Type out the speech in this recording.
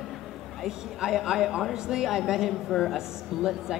I honestly, I met him for a split second.